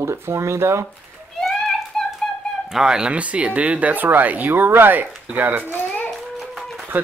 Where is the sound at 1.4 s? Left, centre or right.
Centre.